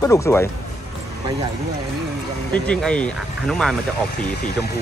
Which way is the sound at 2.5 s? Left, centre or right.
Centre.